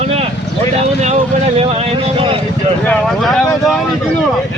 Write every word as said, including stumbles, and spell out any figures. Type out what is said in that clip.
મોટાઓને આવું પડે લેવા, આ નો મળે. કિલો.